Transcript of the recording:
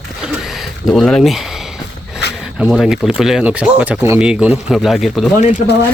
Doon na lang ni. Amo lang gipuli-pulian og sakwat sa akong amigo, no, nga vlogger po do. Mo ni trabaho.